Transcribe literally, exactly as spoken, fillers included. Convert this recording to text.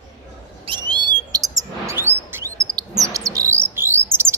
(no speech)